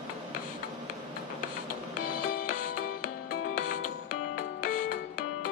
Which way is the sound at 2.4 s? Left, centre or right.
Left.